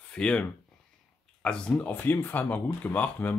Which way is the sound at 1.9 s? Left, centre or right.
Left.